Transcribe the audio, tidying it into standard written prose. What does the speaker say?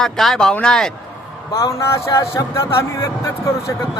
काय भावना आहेत? भावना अशा शब्दात आम्ही व्यक्तच करू शकत नाही.